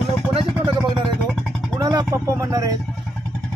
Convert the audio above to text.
कोणाच्या तोंडाकडे बघणार आहे तो? कुणाला पप्पा म्हणणार आहेत?